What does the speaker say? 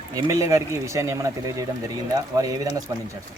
MLA గారికి ఈ విషయాన్ని ఏమైనా తెలియజేయడం జరిగిందా? వారు ఏ విధంగా స్పందించారు సార్?